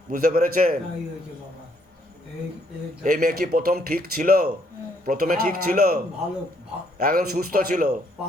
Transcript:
বুঝতে পেরেছেন? তাই হয়েছে বাবা। এই মেয়ে কি প্রথম ঠিক ছিল? প্রথমে ঠিক ছিল, ভালো, একদম সুস্থ ছিল।